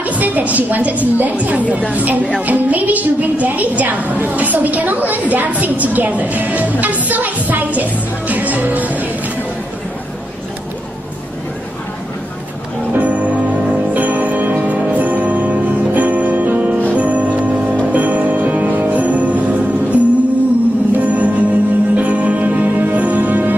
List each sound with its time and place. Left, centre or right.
0.0 s a woman's voice: right
12.9 s music: right